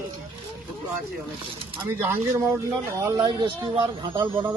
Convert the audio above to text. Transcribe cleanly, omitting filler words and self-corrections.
আমি Jahangir Mondal, wild life rescuer, Ghatal বন।